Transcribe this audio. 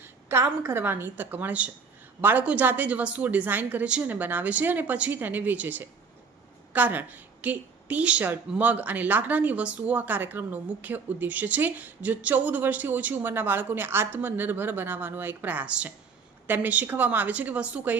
કામ કરવાની તક મળે છે. બાળકો જાતે જ વસ્તુઓ ડિઝાઇન કરે છે અને બનાવે છે અને પછી તેને વેચે છે, કારણ કે ટી શર્ટ, મગ અને લાકડાની વસ્તુઓ આ કાર્યક્રમનો મુખ્ય ઉદ્દેશ્ય છે, જો 14 વર્ષથી ઓછી ઉંમરના બાળકોને આત્મનિર્ભર બનાવવાનો આ એક પ્રયાસ છે. તેમને શીખવવામાં આવે છે કે વસ્તુ કઈ